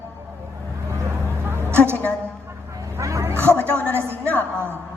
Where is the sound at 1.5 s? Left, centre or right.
Right.